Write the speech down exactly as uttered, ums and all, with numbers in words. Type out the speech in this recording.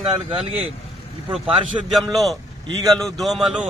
కలిగి ఇప్పుడు పారిశుద్ధ్యంలో ఈగలు, దోమలు.